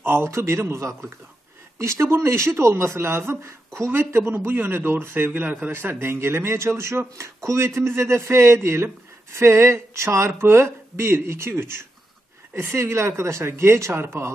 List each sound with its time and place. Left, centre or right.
0.0 s a man's voice: right